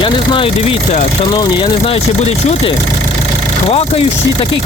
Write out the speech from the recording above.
Я не знаю, дивіться, шановні, я не знаю, чи буде чути. Квакаючий такий.